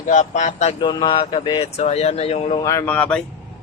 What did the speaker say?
Patag doon mga kabit. So ayan na yung long arm mga bay.